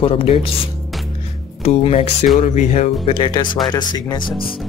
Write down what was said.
For updates to make sure we have the latest virus signatures.